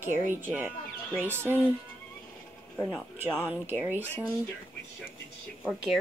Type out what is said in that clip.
Gary Grayson, or no, John Garrison, or Gary.